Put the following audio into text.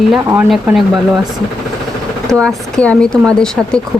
অনেক অনেক ভালো আছি। তো আজকে আমি তোমাদের সাথে খুব